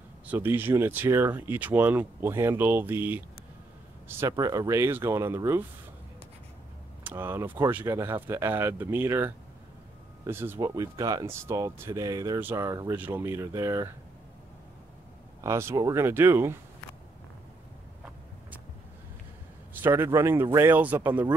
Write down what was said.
So these units here, each one will handle the separate arrays going on the roof. And of course, you're going to have to add the meter. This is what we've got installed today. There's our original meter there. So what we're going to do, started running the rails up on the roof.